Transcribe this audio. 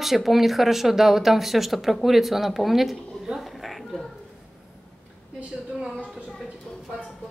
Вообще помнит хорошо, да, вот там все, что про курицу, она помнит. Куда? Куда? Я сейчас думаю, может, уже пойти покупаться.